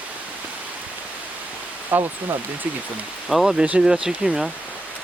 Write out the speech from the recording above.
Al Osman abi, ben çekeyim sana. Allah ben seni biraz çekeyim ya.